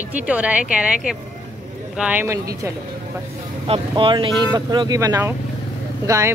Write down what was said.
Exit हो रहा है, कह रहा है कि गाय मंडी चलो बस, अब और नहीं बकरों की बनाओ, गाय।